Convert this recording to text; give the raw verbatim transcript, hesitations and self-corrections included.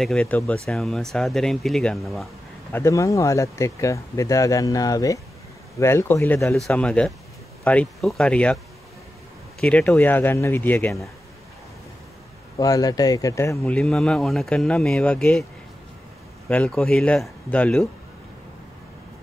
එක වෙත ඔබ සැමම සාදරයෙන් පිළිගන්නවා. අද මං ඔයාලත් එක්ක බෙදා ගන්න ආවේ වැල් කොහිල දළු සමග පරිප්පු කරියක් කිරට උයා ගන්න විදිය ගැන. ඔයාලට ඒකට මුලින්මම ඕන කරන මේ වගේ වැල් කොහිල දළු.